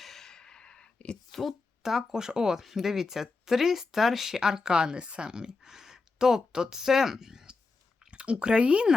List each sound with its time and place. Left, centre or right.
0.0 s a sound: centre; by 1.2 s left
1.3 s speech: centre
1.8 s speech: centre
8.1 s speech: right